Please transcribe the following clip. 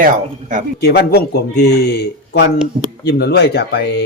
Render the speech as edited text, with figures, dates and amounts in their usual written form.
วครับเกวันวงกลมที่ก่อนยิ้มละรวยจะไป